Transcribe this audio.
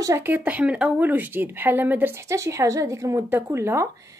رجع كيطيح من أول وجديد بحال ما درت حتى شي حاجة هذيك المدة كلها.